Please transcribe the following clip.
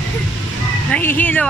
Nahihilo.